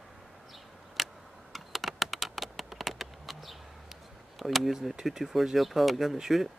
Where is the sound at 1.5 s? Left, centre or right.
Centre.